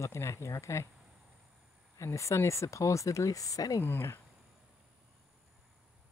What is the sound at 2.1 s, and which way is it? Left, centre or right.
Speech, left.